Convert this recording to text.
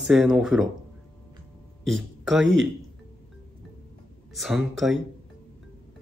性のお風呂。1階、3階。